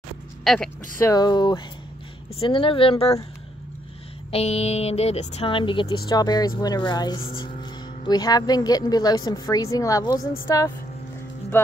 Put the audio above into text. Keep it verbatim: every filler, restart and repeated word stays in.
Okay, so it's in the November, and it is time to get these strawberries winterized. We have been getting below some freezing levels and stuff, but